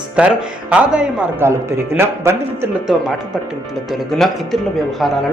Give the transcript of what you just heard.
ఆదాయ మార్గాలు పెరిగిన, బంధుమిత్రులతో మాట పట్టింపులు తొలగిన, ఇతరుల వ్యవహారాలలో.